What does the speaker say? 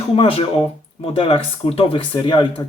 Marzy o modelach z kultowych seriali.